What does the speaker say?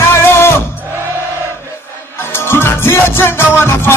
Nayo tunatia chenga wanafanya.